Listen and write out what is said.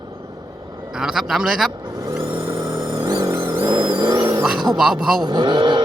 เอาละครับดำเลยครับ เบาเบาเบาโอ้โห